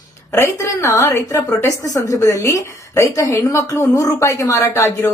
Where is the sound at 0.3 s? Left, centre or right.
Left.